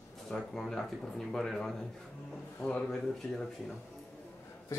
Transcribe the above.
Tak mám nějaký první body, no, ne. Mohlo to být určitě lepší, no.